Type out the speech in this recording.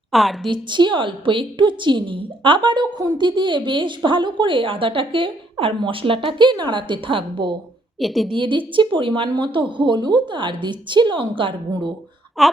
আর দিচ্ছি অল্প একটু চিনি। আবারও খুন্তি দিয়ে বেশ ভালো করে আদাটাকে আর মশলাটাকে নাড়াতে থাকবো। এতে দিয়ে দিচ্ছি পরিমাণ মতো হলুদ আর দিচ্ছি লঙ্কার গুঁড়ো।